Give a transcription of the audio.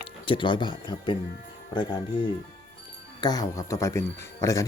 700 บาทครับเป็นรายการที่ 9 ครับต่อไปเป็นรายการ